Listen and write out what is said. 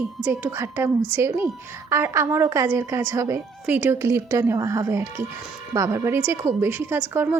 যে একটু খাটটা মুছেও নিই, আর আমারও কাজের কাজ হবে, ভিডিও ক্লিপটা নেওয়া হবে আর কি। বাবার বাড়ি যে খুব বেশি কাজকর্ম।